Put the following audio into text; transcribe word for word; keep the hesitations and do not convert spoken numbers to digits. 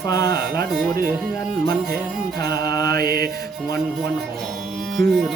ฟ้าละดูเดือนมันแถมทายหวนหวนห้องคือ